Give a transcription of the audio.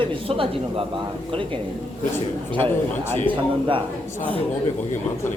쏟아지는가 봐. 그러니까 그렇지. 중간에 잘 안 많지. 찾는다. 400, 500, 500 많다니까.